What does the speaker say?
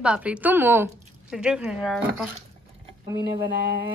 बाप रे, तुम हो। मम्मी ने बनाया है।